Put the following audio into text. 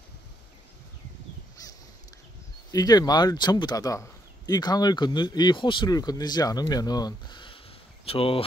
이게 마을 전부 다다. 이 강을 이 호수를 건너지 않으면은 저.